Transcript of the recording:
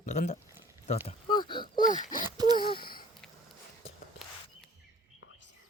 Nakanta. Tata.